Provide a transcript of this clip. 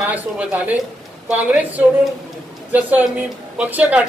माझ्यासोबत आले. काँग्रेस सोडून जसं मी पक्ष काढला.